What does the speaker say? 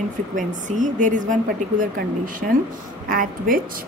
Frequency, there is one particular condition at which